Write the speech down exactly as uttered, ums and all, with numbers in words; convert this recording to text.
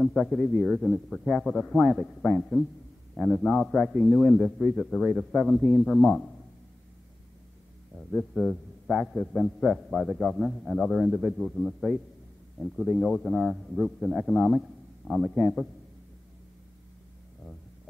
Consecutive years in its per capita plant expansion and is now attracting new industries at the rate of seventeen per month. Uh, this uh, fact has been stressed by the governor and other individuals in the state, including those in our groups in economics on the campus. Uh,